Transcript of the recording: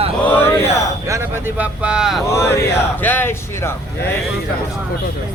Ganapati Bappa Jai Sriram.